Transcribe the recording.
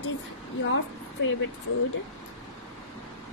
What is your favorite food?